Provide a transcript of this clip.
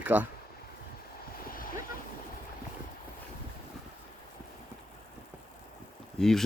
Їй вже.